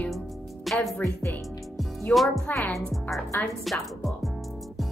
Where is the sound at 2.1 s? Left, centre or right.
Centre.